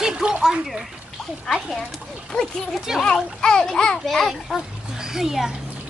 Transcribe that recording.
Go under. I can. Me too. Big. Yeah.